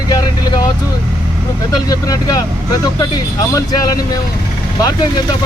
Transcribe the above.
గ్యారంటీలు కావచ్చు, ఇప్పుడు పెద్దలు చెప్పినట్టుగా ప్రతి ఒక్కటి అమలు చేయాలని మేము భారతీయ జనతా.